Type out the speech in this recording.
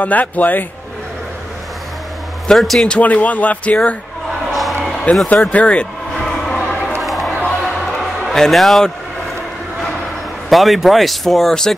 On that play. 13:21 left here in the third period. And now Bobby Bryce for St.